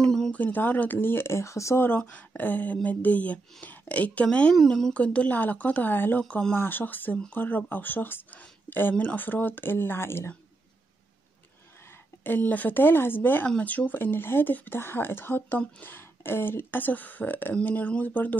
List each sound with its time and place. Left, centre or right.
0.0 s a sound: centre
0.3 s speech: left
1.9 s speech: centre
4.9 s speech: centre
12.2 s speech: left